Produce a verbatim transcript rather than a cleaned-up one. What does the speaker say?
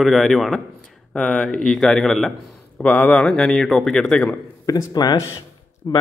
ഒരു കാര്യമാണ് ഈ കാര്യങ്ങളെല്ലാം. അപ്പോൾ അതാണ് ഞാൻ ഈ ടോപ്പിക് എടുത്തേക്കുന്നത്. പിന്നെ സ്പ്ലാഷ്.